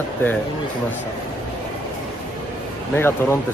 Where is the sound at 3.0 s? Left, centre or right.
Centre.